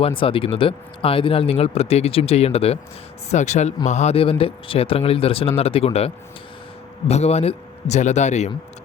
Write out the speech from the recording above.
സാധിക്കുന്നത്. ആയതിനാൽ നിങ്ങൾ പ്രത്യേകിച്ചും ചെയ്യേണ്ടത് സാക്ഷാൽ മഹാദേവന്റെ ക്ഷേത്രങ്ങളിൽ ദർശനം നടത്തിക്കൊണ്ട് ഭഗവാന് ജലധാരയും.